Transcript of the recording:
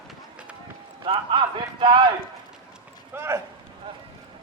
สะอาดใจ